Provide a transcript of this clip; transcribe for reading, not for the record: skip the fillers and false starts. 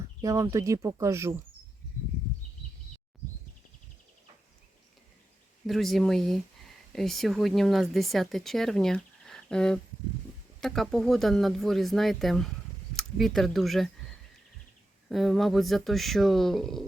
Я вам тоді покажу. Друзі мої, сьогодні у нас 10 червня. Така погода на дворі, знаєте, вітер дуже, мабуть, за те, що